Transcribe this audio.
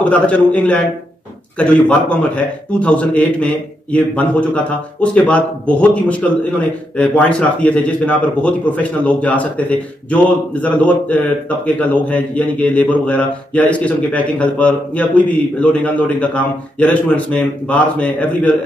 बताता चलूँ, इंग्लैंड का जो ये वर्क परमिट है 2008 में ये बंद हो चुका था। उसके बाद बहुत ही मुश्किल इन्होंने पॉइंट्स रख दिए थे, जिस बिना पर बहुत ही प्रोफेशनल लोग जा सकते थे, जो जरा लोअर तबके का लोग हैं, यानी कि लेबर वगैरह या इस किस्म के पैकिंग हेल्पर या कोई भी लोडिंग अनलोडिंग का काम या रेस्टोरेंट्स में, बार्स में, एवरीवेयर।